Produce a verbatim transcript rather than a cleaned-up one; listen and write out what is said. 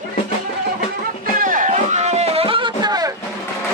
ಗುಡುಗುತ್ತಿವೆ.